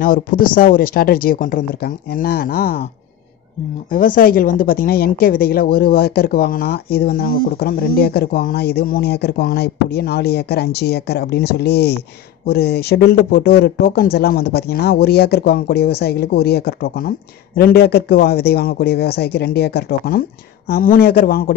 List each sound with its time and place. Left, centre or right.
0.0 s a woman's voice: left
3.9 s a woman's voice: left